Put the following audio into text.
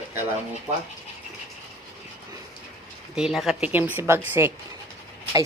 Kala mo pa. Di nakatikim si Bagsik. Ay,